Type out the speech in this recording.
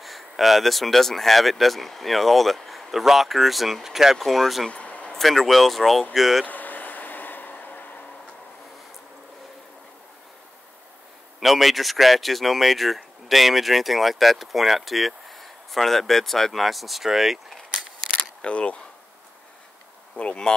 This one doesn't have it. Doesn't, you know, all the rockers and cab corners and fender wells are all good. No major scratches, no major damage or anything like that to point out to you. Front of that bedside nice and straight. Got a little